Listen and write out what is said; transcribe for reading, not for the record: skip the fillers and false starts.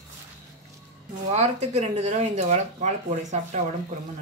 வாரத்துக்கு 2 தடவை இந்த வாழைப்பூ வடை சாப்பிட்டா உடம்புக்கு ரொம்ப நல்லது.